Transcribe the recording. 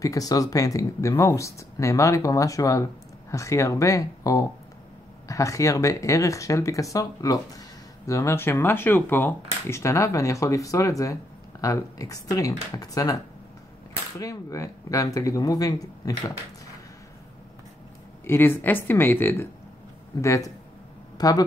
Picasso's painting the most, נאמר לי פה משהו על הכי הרבה, או הכי הרבה ערך של פיקאסו? לא. זה אומר שמשהו פה השתנה ואני יכול לפסול את זה על extreme, הקצנה. Extreme, וגם אם תגידו moving, נפלא. It is estimated that Pablo